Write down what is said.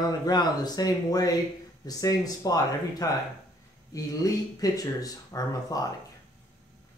On the ground the same way, the same spot every time. Elite pitchers are methodic.